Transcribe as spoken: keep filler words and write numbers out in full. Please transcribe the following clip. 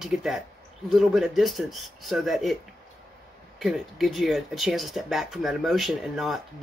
To get that little bit of distance so that it can give you a, a chance to step back from that emotion and not